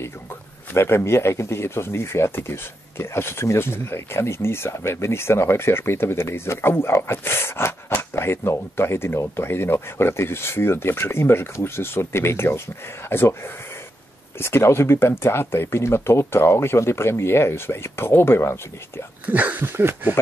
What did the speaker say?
Weil bei mir eigentlich etwas nie fertig ist. Also zumindest kann ich nie sagen, weil wenn ich es dann ein halbes Jahr später wieder lese, sage, au, au, ah, ah, da hätte noch und da hätte ich noch und da hätte ich noch, oder das ist viel und ich habe schon immer schon gewusst, das sollte ich weglassen. Also es ist genauso wie beim Theater. Ich bin immer todtraurig, wenn die Premiere ist, weil ich probe wahnsinnig gern. Wobei